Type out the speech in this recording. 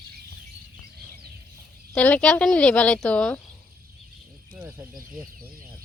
তাহলে কালকে নিলে ভালোই তো।